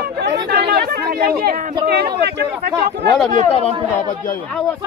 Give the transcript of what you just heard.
Walabyeko abantu nga babajjayo.